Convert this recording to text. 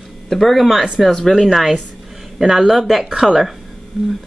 The bergamot smells really nice, and I love that color.